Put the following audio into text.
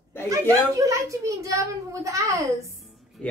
I Thank you. thought you like to be in Durban with us.